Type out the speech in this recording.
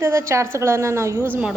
ಚಾರ್ಟ್ಸ್ಗಳನ್ನು ನಾವು ಯೂಸ್.